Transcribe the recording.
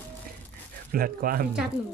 Mlật quá.